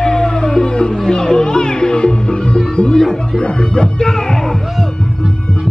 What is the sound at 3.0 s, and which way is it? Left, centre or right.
Music, centre.